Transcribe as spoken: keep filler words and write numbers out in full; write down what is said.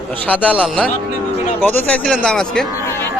সাদা লাল না? কত চাইছিলেন দাম আজকে?